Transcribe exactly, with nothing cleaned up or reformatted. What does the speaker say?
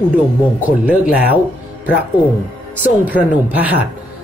อุดมมงคลเลิกแล้ว พระองค์ทรงพระนมพระหัตถ์